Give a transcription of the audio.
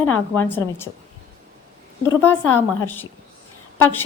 ആകുവാൻ ശ്രമിച്ചു ദുർവാസാവ് മഹർഷി. പക്ഷേ.